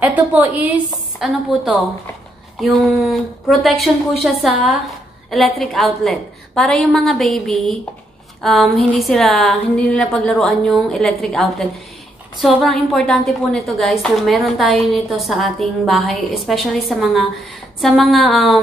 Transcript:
Ito po is, ano po to? Yung protection po siya sa electric outlet. Para yung mga baby, hindi nila paglaruan yung electric outlet. Sobrang importante po nito, guys, na meron tayo nito sa ating bahay, especially sa mga